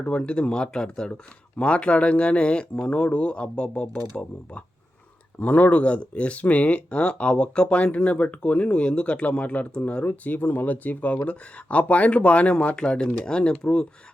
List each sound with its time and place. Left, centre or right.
0.0 s speech: left